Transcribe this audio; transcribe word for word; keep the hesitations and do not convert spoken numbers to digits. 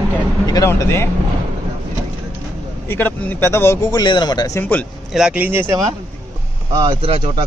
ఇక్కడ ఉంటుంది. ఇక్కడ పెద్ద వర్క్ కూడా లేదనమాట, సింపుల్. ఇలా క్లీన్ చేసామా. हाँ, इतना छोटा।